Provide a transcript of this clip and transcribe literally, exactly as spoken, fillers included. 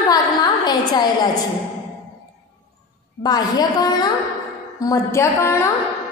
ભાગમાં વહેંચાયેલા છે: બાહ્યકર્ણ, મધ્યકર્ણ.